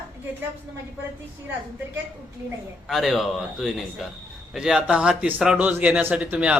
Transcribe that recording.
घेतल्यापासून माझी परत ती शीर अजून तरी काही उठली नाहीये. अरे वा वा, तू नेमका म्हणजे आता हा तिसरा डोस घेण्यासाठी तुम्ही.